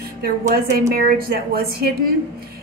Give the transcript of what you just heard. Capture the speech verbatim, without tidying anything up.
There was a marriage that was hidden.